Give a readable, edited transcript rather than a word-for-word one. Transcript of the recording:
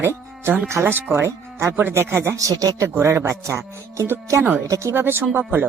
যখন খালাস করে তারপরে দেখা যায় সেটা একটা ঘোড়ার বাচ্চা। কিন্তু কেন, এটা কিভাবে সম্ভব হলো?